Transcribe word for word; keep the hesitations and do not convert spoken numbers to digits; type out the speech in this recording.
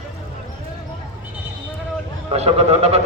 অসংখ্য ধন্যবাদ।